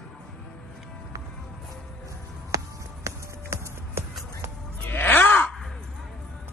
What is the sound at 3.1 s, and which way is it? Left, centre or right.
Music, right.